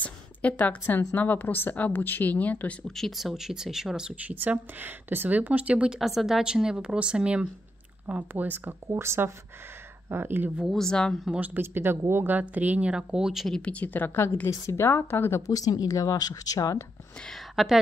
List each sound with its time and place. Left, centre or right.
0.0 s a woman's voice: left
3.0 s speech: centre
4.2 s speech: right
5.9 s speech: centre
8.3 s speech: right
8.9 s speech: right
10.7 s speech: centre
11.3 s speech: right; by 13.5 s centre
13.5 s a woman's voice: centre; by 15.4 s left
15.4 s speech: left
17.3 s speech: centre